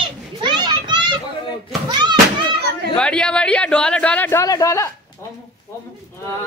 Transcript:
बढ़िया बढ़िया, ढोला ढोला ढोला ढोला।